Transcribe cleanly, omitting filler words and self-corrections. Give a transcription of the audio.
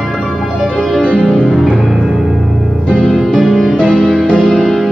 (no speech)